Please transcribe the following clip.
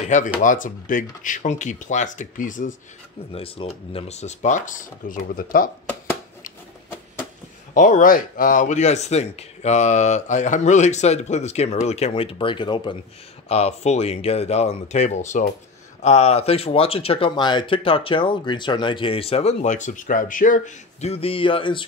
Heavy, lots of big chunky plastic pieces. A nice little Nemesis box goes over the top. All right, what do you guys think? I'm really excited to play this game. I really can't wait to break it open fully and get it out on the table. So thanks for watching. Check out my TikTok channel, Greenstar1987. Like, subscribe, share. Do the Instagram.